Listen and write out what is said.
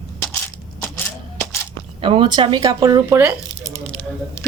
এবং হচ্ছে আমি কাপড়ের উপরে।